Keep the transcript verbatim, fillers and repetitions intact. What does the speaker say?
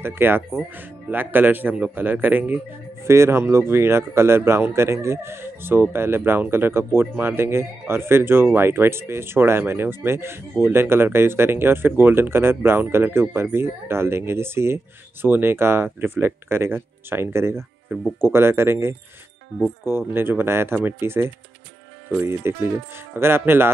के आँख को ब्लैक कलर से हम लोग कलर करेंगे। फिर हम लोग वीणा का कलर ब्राउन करेंगे। सो पहले ब्राउन कलर का कोट मार देंगे और फिर जो white white space छोड़ा है मैंने उसमें गोल्डन कलर का यूज़ करेंगे और फिर golden colour brown colour के ऊपर भी डाल देंगे, जिससे ये सोने का रिफ्लेक्ट करेगा, शाइन करेगा। फिर बुक को कलर करेंगे। बुक को हमने जो बनाया था मिट्टी से, तो ये देख लीजिए। अगर आपने लास्ट।